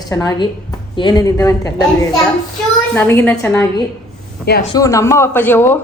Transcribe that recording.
ಚೆನ್ನಾಗಿ ಏನೇನಿದ್ದಾವೆ ಅಂತ ಎಲ್ಲನೂ ಹೇಳ್ದ ನನಗಿನ್ನ ಚೆನ್ನಾಗಿ. ಯಾ ಶೂ ನಮ್ಮ ಅಪ್ಪಾಜಿಯವು.